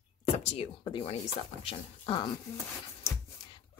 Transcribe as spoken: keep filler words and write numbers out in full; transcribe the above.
It's up to you whether you want to use that function. Um,